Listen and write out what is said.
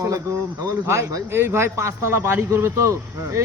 আলাইকুম। ভাই, এই ভাই পাঁচতলা বাড়ি করবে তো।